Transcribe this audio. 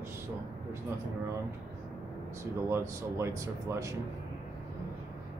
So there's nothing around. See the lights are flashing.